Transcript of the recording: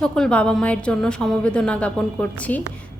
সকল বাবা মায়ের জন্য সমবেদনা জ্ঞাপন করছি।